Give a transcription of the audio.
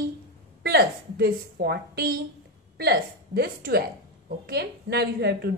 Plus this 40 plus this 12. Okay, now you have to